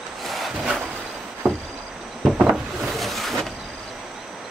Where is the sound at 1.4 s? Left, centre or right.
Right.